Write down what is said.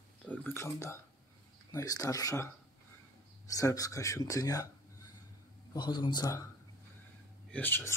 Tak wygląda najstarsza serbska świątynia, pochodząca jeszcze z